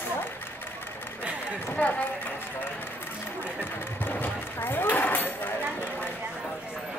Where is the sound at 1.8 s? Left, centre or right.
Left.